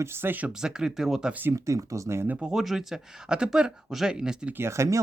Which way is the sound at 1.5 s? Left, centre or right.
Right.